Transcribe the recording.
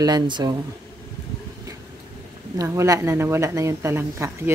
So, nawala na yung talangka.